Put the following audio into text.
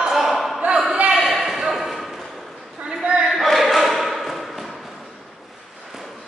Go, get out of there. Go. Turn and burn. Okay, go.